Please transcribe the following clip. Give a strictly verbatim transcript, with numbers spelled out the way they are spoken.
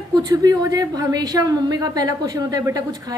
कुछ भी हो जाए हमेशा मम्मी का पहला क्वेश्चन होता है बेटा कुछ खाया।